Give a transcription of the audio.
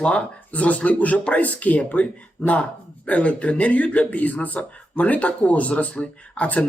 Зросли уже price cap и на електроенергію для бізнесу. Вони також зросли. А це